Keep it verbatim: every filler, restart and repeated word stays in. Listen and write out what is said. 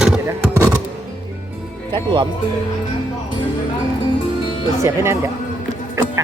เดี๋ยวนะ แจ็คหลวม เดี๋ยวเสียบให้แน่นเดี๋ยว